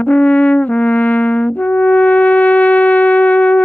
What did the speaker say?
(no speech)